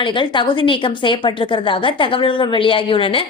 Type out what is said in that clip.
தகுதி நீக்கம் செய்யப்பட்டிருக்கிறதாக தகவல்கள் வெளியாகியுள்ளன.